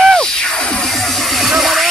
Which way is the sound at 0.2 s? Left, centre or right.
Centre.